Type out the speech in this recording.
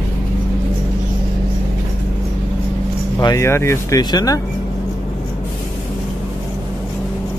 भाई यार ये स्टेशन है।